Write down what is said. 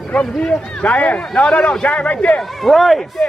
Come here. Diane. No, no, no. Diane, right there. Brian.